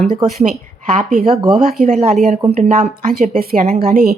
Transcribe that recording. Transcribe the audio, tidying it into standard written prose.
అందుకోసమే హ్యాపీగా గోవాకి వెళ్ళాలి అనుకుంటున్నాం అని చెప్పేసి అనగానే.